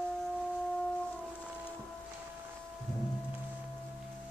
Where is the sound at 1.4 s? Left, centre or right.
Right.